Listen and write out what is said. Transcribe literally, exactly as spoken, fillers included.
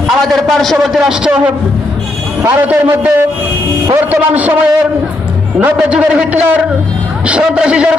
আমাদের পার্শ্ববর্তী রাষ্ট্র ভারতের মধ্যে বর্তমান সময়ের নব্য যুগের হিটলার সন্ত্রাসী।